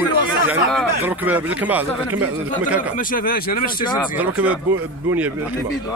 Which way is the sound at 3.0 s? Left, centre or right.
Left.